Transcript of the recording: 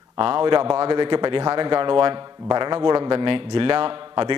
ആ ഒരു അപാകതയ്ക്ക് പരിഹാരം കാണുവാൻ ഭരണകൂടം തന്നെ ജില്ലാ